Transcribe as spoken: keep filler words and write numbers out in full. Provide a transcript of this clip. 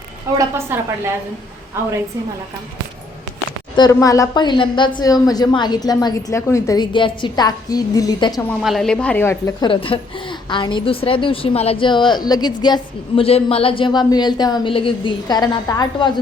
एवढा पसारा पडलाय, अजून आवरायचं आहे मला काम. तर मला पहिल्यांदाच म्हणजे मागितल्या मागितल्या कोणीतरी गॅसची टाकी दिली, त्याच्यामुळे मला लय भारी वाटलं खरं तर. आणि दुसऱ्या दिवशी मला जेव्हा लगेच गॅस, म्हणजे मला जेव्हा मिळेल तेव्हा मी लगेच देईल, कारण आता आठ वाजून.